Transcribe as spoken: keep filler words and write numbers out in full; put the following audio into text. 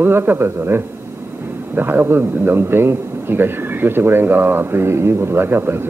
れだけだったですよね。で、早く電気が復旧してくれんかなということだけだったですよ。